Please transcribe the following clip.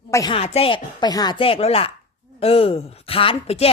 ไปหาแจก ไปหาแจกแล้วล่ะ เออ ค้านไปแจก